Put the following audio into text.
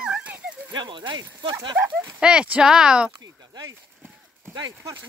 Andiamo, dai, forza! Ciao! Spinta, dai, dai, forza.